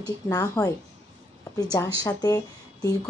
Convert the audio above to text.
না হয়, আপনি যার সাথে দীর্ঘ।